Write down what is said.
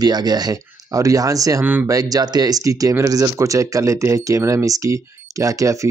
दिया गया है। और यहाँ से हम बैक जाते हैं, इसकी कैमरा रिजल्ट को चेक कर लेते हैं, कैमरे में इसकी क्या क्या।